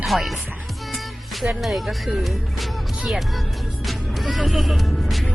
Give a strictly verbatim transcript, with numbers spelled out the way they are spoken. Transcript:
ถอยค่ะ เพื่อนเนยก็คือเครียด